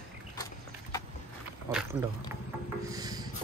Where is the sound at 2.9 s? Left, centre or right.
Centre.